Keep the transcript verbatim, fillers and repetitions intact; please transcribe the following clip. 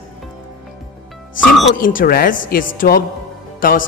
Simple interest is twelve thousand.